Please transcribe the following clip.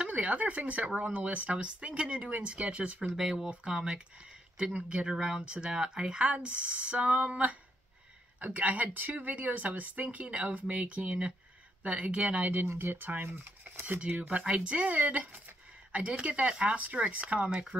Some of the other things that were on the list, I was thinking of doing sketches for the Beowulf comic. Didn't get around to that. I had two videos I was thinking of making that, again, I didn't get time to do, but I did get that Asterix comic.